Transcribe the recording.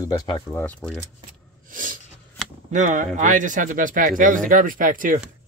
The best pack for last for you. No, I just had the best pack. That was the garbage pack too.